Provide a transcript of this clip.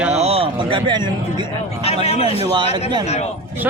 Oo, paggabi, ang ano niyan, liwanag niyan. So,